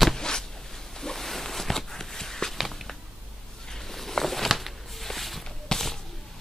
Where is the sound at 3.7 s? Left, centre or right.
Centre.